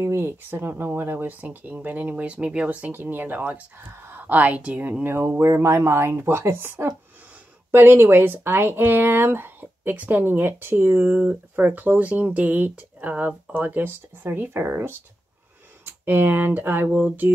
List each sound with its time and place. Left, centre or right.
0.0 s speech: right
5.1 s speech: right